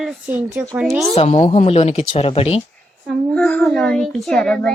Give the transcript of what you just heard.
చించుకుని సమూహములోనికి చొరబడి సమూహంలోనికి చొరబడి.